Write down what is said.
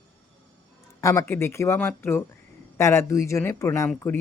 আমাকে দেখিবা মাত্র তারা দুইজনে প্রণাম করি।